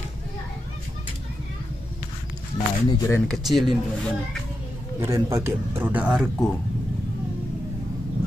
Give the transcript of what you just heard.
Nah, ini grand kecil ini teman-teman. Grand pakai roda arko.